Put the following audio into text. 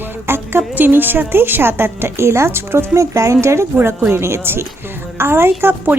1 cup চিনির সাথে 7-8টা এলাচ প্রথমে গ্রাইন্ডারে গুঁড়া করে নিয়েছি। 2.5 কাপ।